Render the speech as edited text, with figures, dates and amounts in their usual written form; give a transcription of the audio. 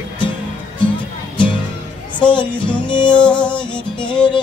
सारी दुनिया ये तेरे।